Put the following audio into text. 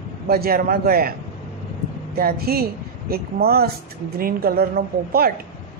બજારમાં ગયા. ત્યાંથી એક મસ્ત ગ્રીન કલરનો પોપટ.